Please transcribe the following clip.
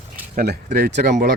അല്ലേ, ദ്രവിച്ച കമ്പുകളൊക്കെ.